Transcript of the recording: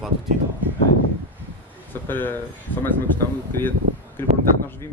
Falar do título. Só mais uma questão, eu queria perguntar, nós vimos.